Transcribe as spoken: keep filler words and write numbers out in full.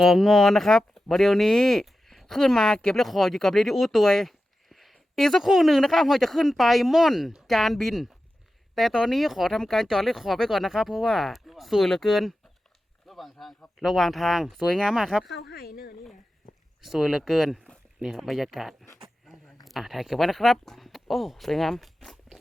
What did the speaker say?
องงอนะครับบัดเดี๋ยวนี้ขึ้นมาเก็บ record อยู่กับเรดิโอตวย อีกสักครู่หนึ่งนะครับเราจะขึ้นไปม่อนจานบิน แต่ตอนนี้ขอทำการจอด record ไปก่อนนะครับ เพราะว่าสวยเหลือเกิน ระหว่างทางครับ ระหว่างทางสวยงามมากครับ เข้าไห้เนอนี่นะ สวยเหลือเกิน นี่ครับบรรยากาศ อ่ะถ่ายเก็บไว้นะครับ โอ้ สวยงาม